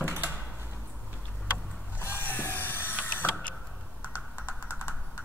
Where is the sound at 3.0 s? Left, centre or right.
Left.